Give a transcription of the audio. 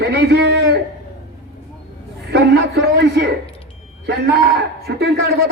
त्यांनी जी सोमनाथ सूर्यवंशी यांना शूटिंग काढत होता.